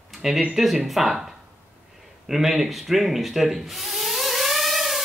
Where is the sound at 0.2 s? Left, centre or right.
Centre.